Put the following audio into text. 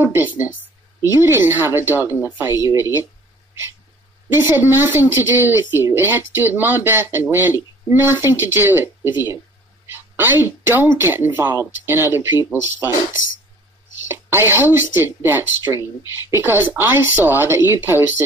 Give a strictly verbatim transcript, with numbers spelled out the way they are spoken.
Business. You didn't have a dog in the fight, you idiot. This had nothing to do with you. It had to do with Mama Beth and Randy. Nothing to do it with you. I don't get involved in other people's fights. I hosted that stream because I saw that you posted.